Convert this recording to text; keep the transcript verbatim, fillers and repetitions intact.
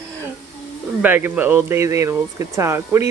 Back in the old days, animals could talk. What do you